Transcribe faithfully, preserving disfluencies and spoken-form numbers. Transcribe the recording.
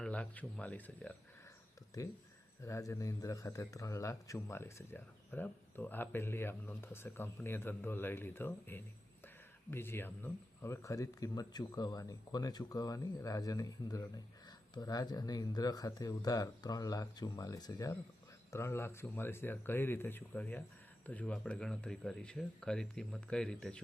લાખ ચુમ્માલીસ હજાર. તો તે રાજ અને ઇન્દ્ર ખાતે ત્રણ લાખ ચુમ્માલીસ હજાર, બરાબર. તો આ પહેલી આમનોંધ થશે, કંપનીએ ધંધો લઈ લીધો એની. બીજી આમનોંધ, હવે ખરીદ કિંમત ચૂકવવાની. કોને ચૂકવવાની? રાજ અને ઇન્દ્રને. તો રાજ અને ઇન્દ્ર ખાતે ઉધાર ત્રણ લાખ ચુમ્માલીસ હજાર. ત્રણ લાખ ચુમ્માલીસ હજાર કઈ રીતે ચૂકવ્યા? તો જો આપણે ગણતરી કરી છે, ખરીદ કિંમત કઈ રીતે.